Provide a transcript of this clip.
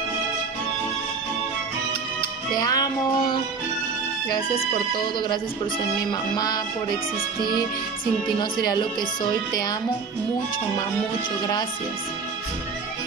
Te amo. Gracias por todo, gracias por ser mi mamá, por existir. Sin ti no sería lo que soy. Te amo mucho, ma, mucho. Gracias.